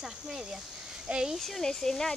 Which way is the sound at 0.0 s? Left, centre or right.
Centre.